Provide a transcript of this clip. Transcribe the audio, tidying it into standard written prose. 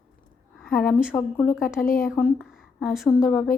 আর আমি সবগুলো কাঁঠালই এখন সুন্দরভাবে